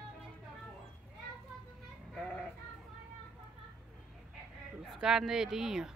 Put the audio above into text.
Os carneirinhos.